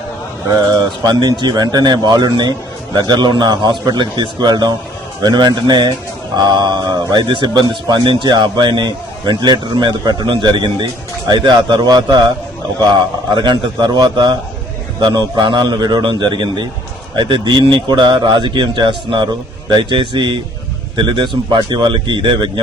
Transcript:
స్పందించి వెంటనే బాలుడిని దగ్గరలో ఉన్న హాస్పిటల్కి తీసుకువెళ్ళడం, వెంటనే ఆ వైద్య సిబ్బంది స్పందించి ఆ అబ్బాయిని వెంటిలేటర్ మీద పెట్టడం జరిగింది. అయితే ఆ తర్వాత ఒక అరగంట తర్వాత తను ప్రాణాలను విడవడం జరిగింది. అయితే దీన్ని కూడా రాజకీయం చేస్తున్నారు. దయచేసి తెలుగుదేశం పార్టీ వాళ్ళకి ఇదే విజ్ఞప్తి.